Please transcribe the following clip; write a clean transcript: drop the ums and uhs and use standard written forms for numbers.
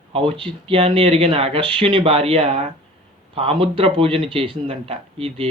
ఔచిత్యాన్ని ఎరిగిన అగస్త్యుని భార్య పాముద్ర పూజని చేసిందంట. ఈ.